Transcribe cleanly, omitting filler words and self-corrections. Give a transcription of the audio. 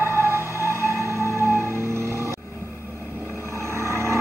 (no speech)